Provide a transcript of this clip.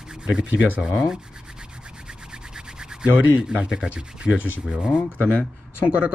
이렇게 비벼서 열이 날 때까지 비벼주시고요. 그 다음에 손가락.